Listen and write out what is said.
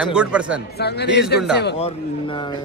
I'm good person. He is gunda. और।